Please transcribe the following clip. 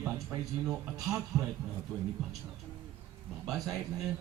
વાજપેયીજીનો અથાગ પ્રયત્ન હતો એની પાછળ. બાબા સાહેબને.